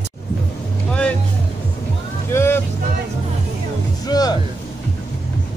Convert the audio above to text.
Eins, 2,